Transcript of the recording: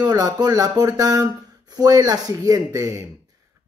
Con Laporta fue la siguiente.